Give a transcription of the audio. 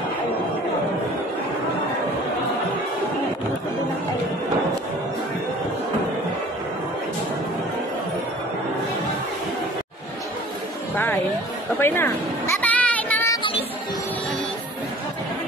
Bye. Bye-bye na. Bye-bye, mga kaliski!